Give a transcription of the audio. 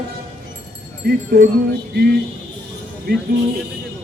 কি তনু কি মিতু।